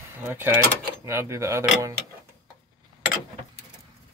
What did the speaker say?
Okay, now do the other one.